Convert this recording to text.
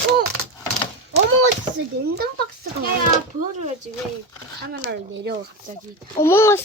어몽어스 랜덤 박스가 야야, 보여줘야지. 왜 카메라를 내려 갑자기. 어몽어스.